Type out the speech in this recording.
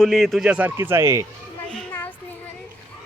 मुली तुझ्यासारखीच आहे. माझं नाव स्नेहल.